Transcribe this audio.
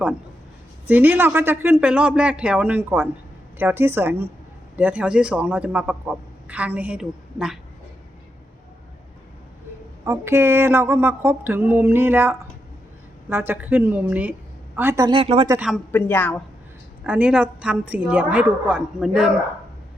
ก่อน สีนี้เราก็จะขึ้นไปรอบแรกแถวหนึ่งก่อน แถวที่สองเดี๋ยวแถวที่สองเราจะมาประกอบข้างนี้ให้ดูนะ โอเคเราก็มาครบถึงมุมนี้แล้ว เราจะขึ้นมุมนี้อ๋อตอนแรกเราว่าจะทำเป็นยาว อันนี้เราทำสี่เหลี่ยมให้ดูก่อนเหมือนเดิม